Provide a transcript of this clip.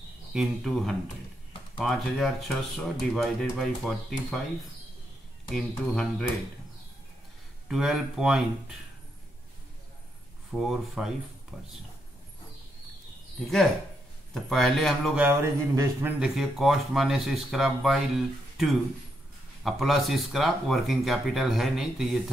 into 100, 5600 divided by 45 into 100, 12.45%। ठीक है, तो पहले हम लोग एवरेज इन्वेस्टमेंट देखिए, cost minus scrap by 2 plus scrap, working capital है नहीं तो ये।